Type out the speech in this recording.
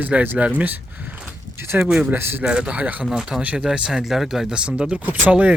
İzləyicilərimiz, keçək bu evlə sizləri daha yaxından tanış edək. Sənədləri qaydasındadır. Kupçalı ev.